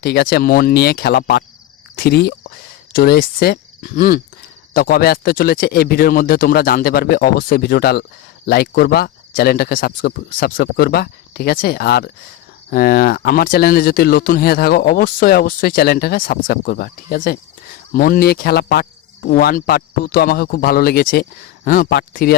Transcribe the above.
ঠিক আছে, মন নিয়ে খেলা পার্ট 3 চলে এসছে। তো কবে আসতে চলেছে এই ভিডিওর মধ্যে তোমরা জানতে পারবে। অবশ্যই ভিডিওটা লাইক করবা, চ্যানেলটাকে সাবস্ক্রাইব করবা, ঠিক আছে। আর আমার চ্যানেলে যদি নতুন হয়ে থাকো অবশ্যই অবশ্যই চ্যানেলটাকে সাবস্ক্রাইব করবা, ঠিক আছে। মন নিয়ে খেলা পার্ট 1 পার্ট 2 তো আমাকে খুব ভালো লেগেছে, হ্যাঁ, পার্ট 3।